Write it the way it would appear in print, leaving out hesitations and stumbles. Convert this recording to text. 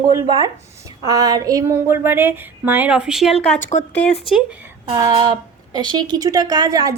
মঙ্গলবার, আর এই মঙ্গলবারে মায়ের অফিসিয়াল কাজ করতে এসেছি। সেই কিছুটা কাজ আজ।